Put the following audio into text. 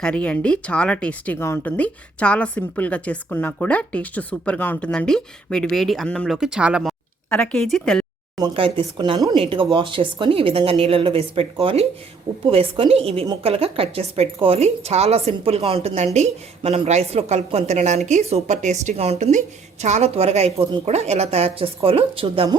Curry అండి. చాలా టేస్టీగా ఉంటుంది. చాలా సింపుల్గా చేసుకున్నా కూడా టేస్ట్ సూపర్గా ఉంటుందండి. వేడి వేడి అన్నంలోకి చాలా బాగుంటుంది. అర కేజీ తెల్ల వంకాయలు తీసుకున్నాను. నీట్గా వాష్ చేసుకొని ఈ విధంగా నీళ్ళల్లో వేసి పెట్టుకోవాలి. ఉప్పు వేసుకొని ఇవి ముక్కలుగా కట్ చేసి పెట్టుకోవాలి. చాలా సింపుల్గా ఉంటుందండి. మనం రైస్లో కలుపుకొని తినడానికి సూపర్ టేస్టీగా ఉంటుంది. చాలా త్వరగా అయిపోతుంది కూడా. ఎలా తయారు చేసుకోవాలో చూద్దాము.